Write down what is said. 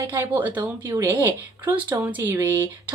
က်ခိုက်ဖို့အသုံးပြုတဲ့ cruise ဒုံးကျည်တွေ။